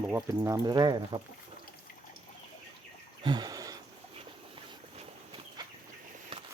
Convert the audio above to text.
บอกว่าเป็นน้ำแร่นะครับ